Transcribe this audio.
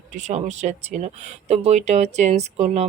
একটু সমস্যা ছিল, তো বইটাও চেঞ্জ করলাম।